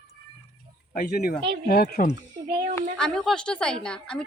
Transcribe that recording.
পাইছো নি বা? অ্যাকশন। আমি কষ্ট চাই না, আমি।